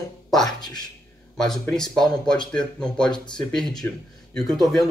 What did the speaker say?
Partes, mas o principal não pode ser perdido. E o que eu estou vendo